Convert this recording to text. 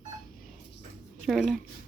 Şöyle.